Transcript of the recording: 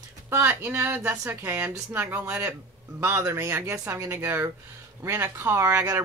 But, you know, that's okay. I'm just not going to let it bother me. I guess I'm going to go rent a car. I got to